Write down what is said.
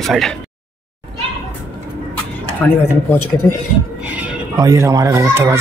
Side. आने हम पहुँच चुके थे और ये हमारा घर का दरवाज़ा।